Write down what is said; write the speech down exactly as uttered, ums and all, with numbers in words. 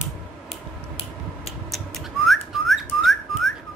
(no speech)